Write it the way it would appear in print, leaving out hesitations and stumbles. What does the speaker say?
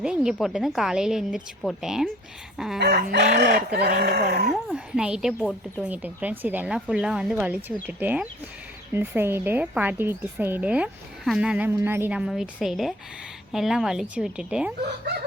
இங்கே போட்டது காலையில் எழுந்திரிச்சு போட்டேன். மேலே இருக்கிற ரெண்டு கோலமும் நைட்டே போட்டு தூங்கிட்டேன் ஃப்ரெண்ட்ஸ். இதெல்லாம் ஃபுல்லாக வந்து வலிச்சு விட்டுட்டு இந்த சைடு பாட்டி வீட்டு சைடு, அண்ணாண்ட முன்னாடி நம்ம வீட்டு சைடு எல்லாம் வலிச்சு விட்டுட்டு.